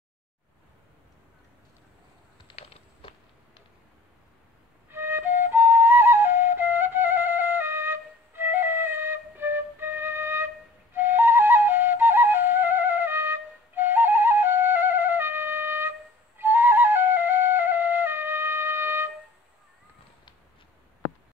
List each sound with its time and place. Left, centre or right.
4.9 s flute: right